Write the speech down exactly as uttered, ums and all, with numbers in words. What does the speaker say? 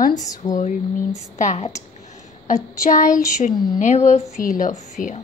One's world means that a child should never feel a fear.